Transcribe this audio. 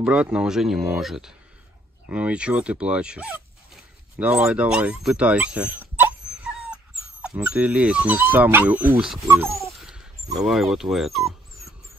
Обратно уже не может. Ну и чего ты плачешь? Давай, давай, пытайся. Ну ты лезь не в самую узкую. Давай вот в эту.